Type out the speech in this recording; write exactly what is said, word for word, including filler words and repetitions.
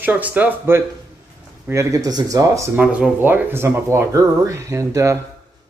Truck stuff, but we got to get this exhaust and might as well vlog it because I'm a vlogger. And uh,